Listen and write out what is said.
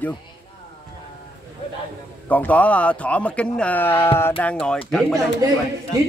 Dương. Còn có thỏ mắt kính đang ngồi cạnh bên đây.